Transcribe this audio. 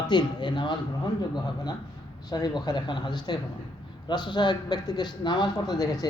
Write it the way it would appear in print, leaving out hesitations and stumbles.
বাতিল, এই নামাজ গ্রহণযোগ্য হবে না। সহিহ বুখারী এখানে হাদিস থেকে প্রমাণ। রাসূল এক ব্যক্তিকে নামাজ পড়তে দেখেছে।